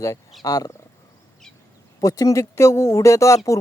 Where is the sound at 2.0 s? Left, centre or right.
Left.